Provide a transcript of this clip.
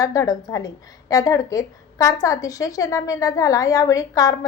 धडक झाली. या धडकेत कारचा अतिशय चेंदामेंदा झाला. यावेळी कार.